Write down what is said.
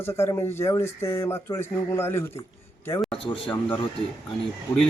कार्य म्हणजे ज्यावेळेस ते मागच्या वेळेस निवडून आले होते त्यावेळेस 5 वर्ष आमदार होते आणि पुढील.